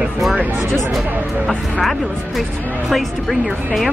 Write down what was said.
Before, it's just a fabulous place to bring your family.